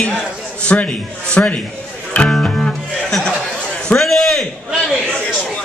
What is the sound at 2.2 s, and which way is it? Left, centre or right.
Music, centre.